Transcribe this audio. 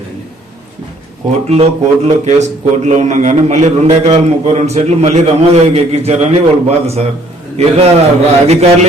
కోర్టులో కేసు కోర్టులో ఉన్నాం కానీ మళ్ళీ 2 ఎకరాలు 32 సెంట్లు మళ్ళీ రమాదేవికి ఎక్కించారని వాళ్ళు బాధ సార్. అధికారులు.